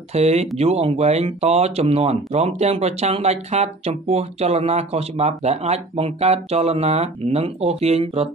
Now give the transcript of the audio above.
ថេរយូរអង្វែងតជំនាន់ ព្រមទាំងប្រឆាំងដាច់ខាតចំពោះចលនាខុសច្បាប់ដែលអាចបង្កើតចលនានិងអូសទាញប្រ